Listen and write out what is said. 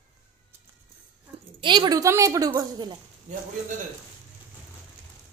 ଏଇପଟକୁ ତମେ ଏଇପଟକୁ ବସିଥିଲା। ନିଆଁ ପଡ଼ିବନି ତା ଦେହରେ।